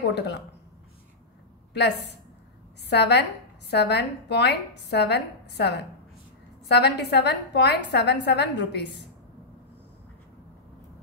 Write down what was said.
போட்டுக்கலாம். Plus 77.77, 77.77 rupees.